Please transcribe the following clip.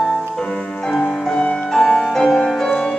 (no speech)